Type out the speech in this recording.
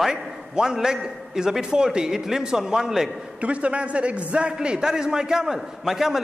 Right? One leg is a bit faulty. It limps on one leg. To which the man said, exactly, that is my camel. My camel